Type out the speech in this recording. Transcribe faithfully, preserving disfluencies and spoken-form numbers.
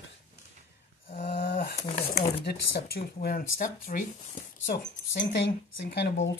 Uh, we already did step two. We're on step three. So same thing, same kind of bolt.